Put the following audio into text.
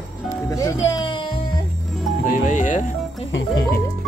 Dadah. Baik-baik ya.